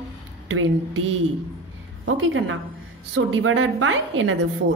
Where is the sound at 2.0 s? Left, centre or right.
Right.